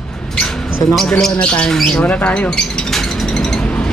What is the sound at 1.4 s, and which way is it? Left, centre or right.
Speech, left.